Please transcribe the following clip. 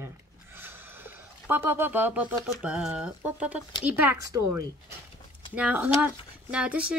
The backstory. Now this